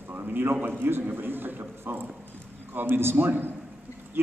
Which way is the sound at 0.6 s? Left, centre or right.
Right.